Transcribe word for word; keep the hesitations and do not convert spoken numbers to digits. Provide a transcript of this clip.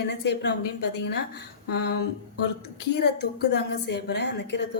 என்ன செய்ய போகிறோம் அப்படின்னு பார்த்தீங்கன்னா, ஒரு கீரை தொக்கு தாங்க செய்ய போகிறேன். அந்த கீரை தொக்கு.